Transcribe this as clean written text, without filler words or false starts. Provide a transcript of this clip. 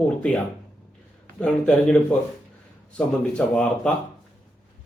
പൂർത്തിയാകും. ഇതാണ് തെരഞ്ഞെടുപ്പ് സംബന്ധിച്ച വാർത്ത.